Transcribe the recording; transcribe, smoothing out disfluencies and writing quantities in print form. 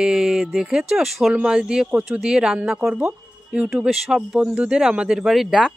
দেখেছো, শোল মাছ দিয়ে কচু দিয়ে রান্না করব। ইউটিউবের সব বন্ধুদের আমাদের বাড়ি ডাক।